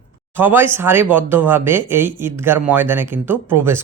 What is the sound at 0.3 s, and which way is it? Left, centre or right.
Speech, centre.